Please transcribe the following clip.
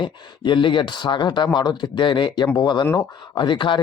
ಎಲ್ಲಿಗೆ ಸಾಗಾಟ ಮಾಡುತ್ತಿದ್ದೇನೆ ಎಂಬುದನ್ನು ಅಧಿಕಾರಿ.